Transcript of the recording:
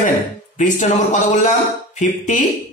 পৃষ্ঠা নম্বর কত বললাম? 50।